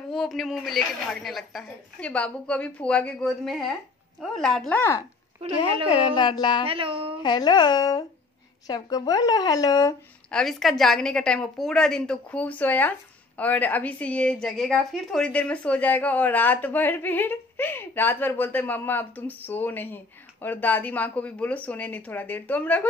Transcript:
वो अपने मुंह में लेके भागने लगता है। ये बाबू को अभी फुआ के गोद में है। ओ लाडला, क्या करो लाडला? हेलो हेलो, सबको बोलो हेलो। अब इसका जागने का टाइम हो, पूरा दिन तो खूब सोया और अभी से ये जगेगा, फिर थोड़ी देर में सो जाएगा और रात भर फिर रात भर बोलते है मम्मा अब तुम सो नहीं, और दादी माँ को भी बोलो सोने नहीं थोड़ा देर, तो हम रखो।